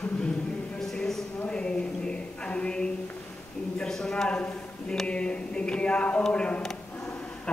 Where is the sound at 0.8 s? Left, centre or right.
Centre.